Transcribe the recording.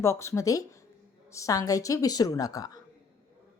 बॉक्समध्ये सांगायचे विसरू नका.